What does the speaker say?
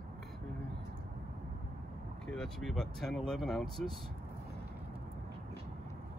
Okay, that should be about 10, 11 ounces.